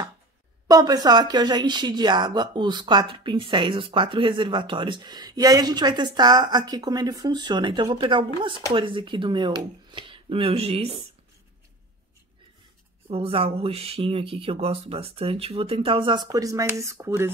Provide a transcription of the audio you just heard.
Bom, pessoal, aqui eu já enchi de água os 4 pincéis, os 4 reservatórios. E aí a gente vai testar aqui como ele funciona. Então, eu vou pegar algumas cores aqui do meu giz. Vou usar o roxinho aqui, que eu gosto bastante. Vou tentar usar as cores mais escuras.